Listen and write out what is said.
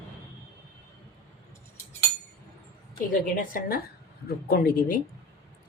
ಈಗ ಗೆಣಸನ್ನು ರುಬ್ಕೊಂಡಿದ್ದೀವಿ.